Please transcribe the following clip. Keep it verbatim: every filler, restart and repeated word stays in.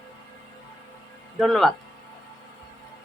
ধন্যবাদ।